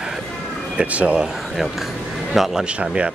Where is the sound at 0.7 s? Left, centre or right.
Right.